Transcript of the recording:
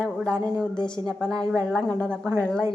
ഇടാൻ ഉദ്ദേശിച്ചത്. അപ്പം ഞാൻ ഈ വെള്ളം കണ്ടത്. അപ്പം വെള്ളം.